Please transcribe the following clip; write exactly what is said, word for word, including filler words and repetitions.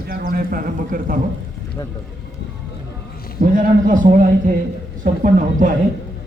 ध्वजारोहण प्रारंभ करत आहोत. ध्वजारोहणाचा सोहळा इथे संपन्न होतो आहे.